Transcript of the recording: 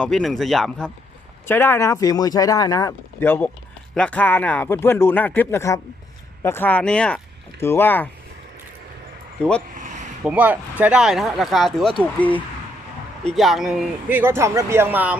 ของพี่หนึ่งสยามครับ ใช้ได้นะครับฝีมือใช้ได้นะเดี๋ยวราคาน่ะ เพื่อนๆดูหน้าคลิปนะครับ ราคาเนี้ยถือว่า ผมว่าใช้ได้นะฮะราคาถือว่าถูกดี อีกอย่างหนึ่งพี่ก็ทำระเบียงมา